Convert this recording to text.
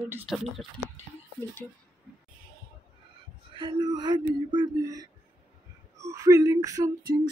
Disturb नहीं करते, ठीक है, मिलती हूँ। Hello honey bunny, feeling something.